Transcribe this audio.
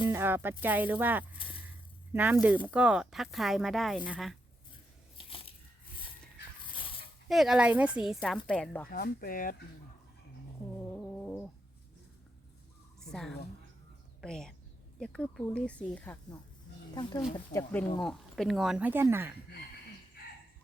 ปัจจัยหรือว่าน้ำดื่มก็ทักทายมาได้นะคะ เลขอะไรแม่สี38บอก 38 โอ้38จะคือปูฤาษีคักเนาะทั้งเทิงก็จะเป็นเงาะเป็นงอนพญานาค